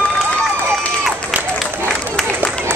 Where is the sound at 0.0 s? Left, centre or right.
Left.